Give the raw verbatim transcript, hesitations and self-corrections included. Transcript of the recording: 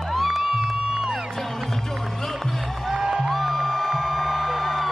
Ladies and gentlemen, Mister George Lopez.